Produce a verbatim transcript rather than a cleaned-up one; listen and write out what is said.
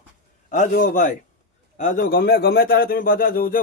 આ જુઓ ભાઈ, આ જો ગમે ગમે ત્યારે તમે બધા જોજો.